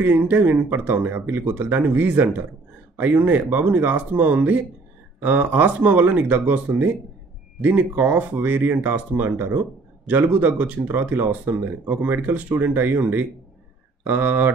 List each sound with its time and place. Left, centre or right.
0.0 s speech: right
7.6 s speech: right